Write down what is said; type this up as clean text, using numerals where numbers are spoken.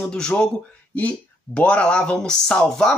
Do jogo e bora lá, vamos salvar.